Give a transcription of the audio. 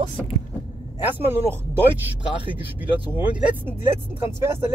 Erstmal nur noch deutschsprachige Spieler zu holen. Die letzten Transfers der